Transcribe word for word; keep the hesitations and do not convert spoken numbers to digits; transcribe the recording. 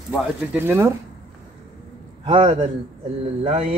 باع جلد النمر، هذا ال line.